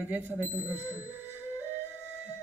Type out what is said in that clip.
Belleza de tu rostro.